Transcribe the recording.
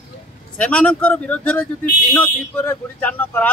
ସେମାନଙ୍କର ବିରୁଦ୍ଧରେ ଯଦି ଦିନ ଦ୍ୱିପହରେ ଗୁଳିଚାଳନା କରା।